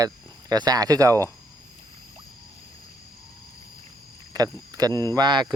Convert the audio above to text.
ก็ซ่าคือเก่า กันว่า